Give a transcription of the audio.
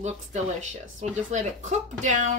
Looks delicious. We'll just let it cook down.